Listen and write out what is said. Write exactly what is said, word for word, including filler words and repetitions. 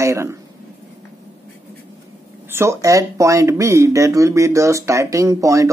Iron. So at point B, that will be the starting point.